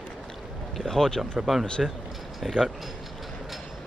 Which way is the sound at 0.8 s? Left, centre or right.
Centre.